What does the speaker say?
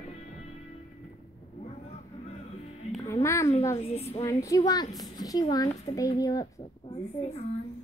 My mom loves this one. She wants the baby lips lip glosses.